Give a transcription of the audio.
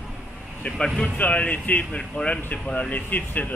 C'est pas tout de faire la lessive, mais le problème c'est pas la lessive, c'est de